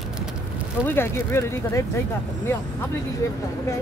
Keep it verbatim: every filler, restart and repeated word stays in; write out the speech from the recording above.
But we gotta get rid of these because they, they got the milk. I'm gonna give you everything, okay?